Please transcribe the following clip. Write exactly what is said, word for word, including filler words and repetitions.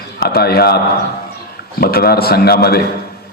आता ह्या मतदारसंघामध्ये.